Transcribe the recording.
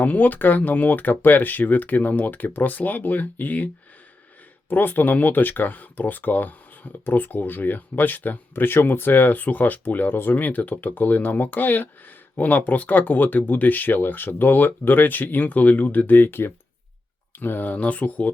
Намотка, перші витки намотки прослабли, і просто намоточка просковжує. Бачите? Причому це суха шпуля, розумієте? Тобто, коли намокає, вона проскакувати буде ще легше. До речі, інколи люди деякі на суху.